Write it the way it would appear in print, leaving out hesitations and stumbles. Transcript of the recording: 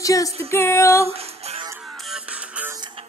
Just a girl.